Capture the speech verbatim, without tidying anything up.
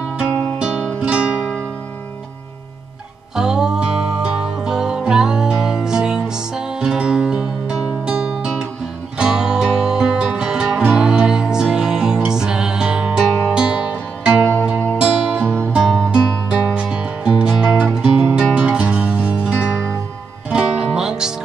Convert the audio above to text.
Oh, the rising sun. Oh, the rising sun. Amongst